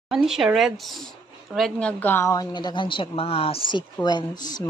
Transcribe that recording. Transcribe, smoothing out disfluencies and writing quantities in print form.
Ano siya, red nga gown nga daghan siya mga sequins.